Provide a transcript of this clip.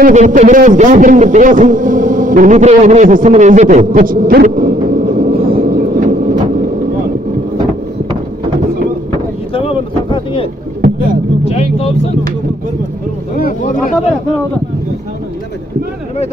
Bitta biroz gapiring deb duo qiling. Bir mikrofon simini uzatay. Qoch, tur. Joying topsin.